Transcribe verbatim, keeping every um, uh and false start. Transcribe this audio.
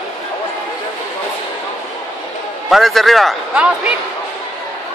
Párese arriba. Vamos, Pete.